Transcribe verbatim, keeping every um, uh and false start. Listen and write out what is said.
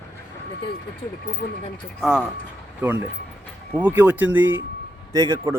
చూడు, పువ్వు ఉన్నదని చెప్పు. ఆ, చూడండి, పువ్వుకి వచ్చింది, తీగకు కూడా.